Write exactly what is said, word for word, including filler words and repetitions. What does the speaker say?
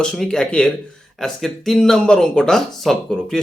দশমিক একের আজকের তিন নম্বর অঙ্কটা সলভ করব। প্রিয়।